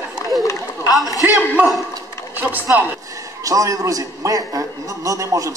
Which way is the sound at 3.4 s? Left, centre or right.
Right.